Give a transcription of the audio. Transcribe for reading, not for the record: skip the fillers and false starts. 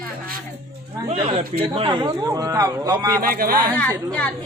มาปีใหม่ เรามา ปีใหม่กันมา เสร็จ ญาติ